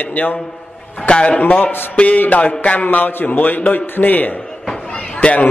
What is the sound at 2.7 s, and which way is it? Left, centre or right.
A man's voice, left.